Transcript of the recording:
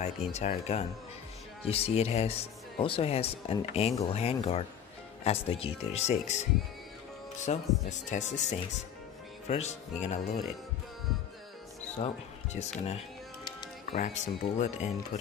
The entire gun. You see it also has an angle handguard as the G36. So let's test these things. First, we're gonna load it. So just gonna grab some bullet and put